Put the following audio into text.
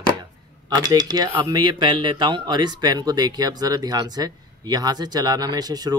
अब देखिए, अब मैं ये पेन लेता हूँ और इस पेन को देखिए अब ज़रा ध्यान से, यहाँ से चलाना मैं इसे शुरू।